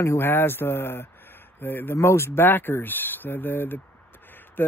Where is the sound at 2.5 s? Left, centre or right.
Left.